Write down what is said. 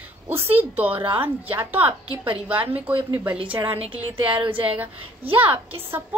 उसी दौरान या तो आपके परिवार में कोई अपनी बलि चढ़ाने के लिए तैयार हो जाएगा या आपके सपोर्ट।